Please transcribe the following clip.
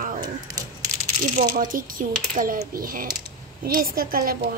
ये बहुत ही cute colour भी है, मुझे इसका कलर बहुत।